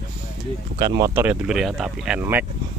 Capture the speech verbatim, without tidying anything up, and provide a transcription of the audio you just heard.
Bukan motor ya dulur ya, tapi N MAX.